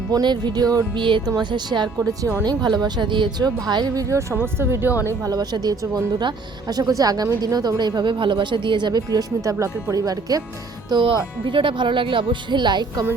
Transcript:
বোনের ভিডিওর বিয়ে তোমার সাথে শেয়ার করেছি, অনেক ভালোবাসা দিয়েছো। ভাইয়ের ভিডিও সমস্ত ভিডিও অনেক ভালোবাসা দিয়েছো বন্ধুরা। আশা করছি আগামী দিনেও তোমরা এভাবে ভালোবাসা দিয়ে যাবে প্রিয়স্মিতা ব্লগের পরিবারকে। তো ভিডিওটা ভালো লাগলে অবশ্যই লাইক, কমেন্ট।